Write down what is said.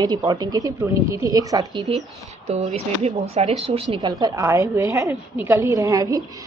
Reporting की थी, pruning की थी, एक साथ की थी। तो इसमें भी बहुत सारे शूट्स निकल कर आए हुए हैं, निकल ही रहे हैं अभी।